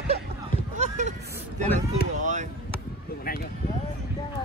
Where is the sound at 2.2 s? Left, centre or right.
Right.